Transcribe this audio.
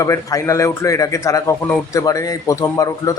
কাপের ফাইনালে উঠলো। এর আগে তারা কখনো উঠতে পারেনি, এই প্রথমবার উঠলো।